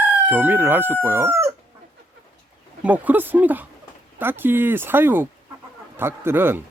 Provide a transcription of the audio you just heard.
교미를 할 수 있고요. 뭐 그렇습니다. 딱히 사육 닭들은.